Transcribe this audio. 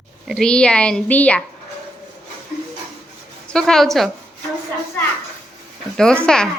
Riya and દિયા, શું ખાવ છો? ઢોસા.